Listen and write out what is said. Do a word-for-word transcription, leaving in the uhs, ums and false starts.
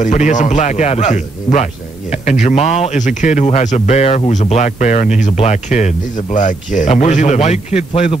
But he, But he has a black attitude. Brother, you know right. Saying? Yeah. And Jamal is a kid who has a bear who is a black bear, and he's a black kid. He's a black kid. Does And where's he live? A white kid play the